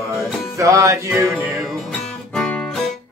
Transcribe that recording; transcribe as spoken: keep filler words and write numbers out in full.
You thought you knew.